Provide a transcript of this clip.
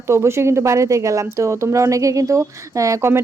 তো অবশ্যই কিন্তু বাড়িতে গেলাম। তো তোমরা অনেকে কিন্তু কমেন্ট।